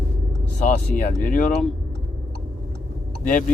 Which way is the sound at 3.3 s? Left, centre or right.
Left.